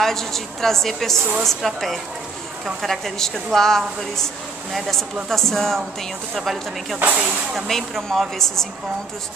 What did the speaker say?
De trazer pessoas para perto, que é uma característica do Árvores, né, dessa plantação. Tem outro trabalho também que é o DPI, que também promove esses encontros.